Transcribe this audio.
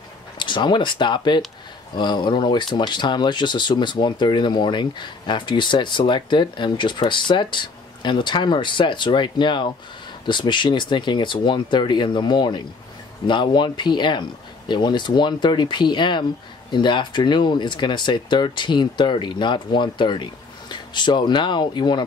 So I'm going to stop it. I don't want to waste too much time. Let's just assume it's 1:30 in the morning. After you select it and just press set, and the timer is set. So right now, this machine is thinking it's 1:30 in the morning, not 1 p.m. When it's 1:30 p.m. in the afternoon, it's going to say 13:30, not 1:30. So now you want to